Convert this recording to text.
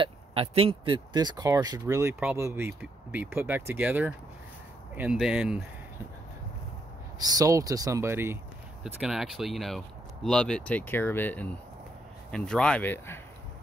I think that this car should really probably be put back together and then sold to somebody that's going to actually, you know, love it, take care of it, and drive it.